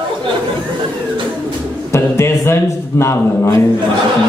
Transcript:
Portanto, 10 anos de nada, não é?